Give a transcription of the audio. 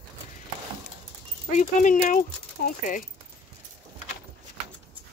Are you coming now? Okay.